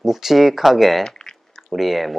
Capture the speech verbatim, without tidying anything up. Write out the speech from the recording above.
묵직하게 우리의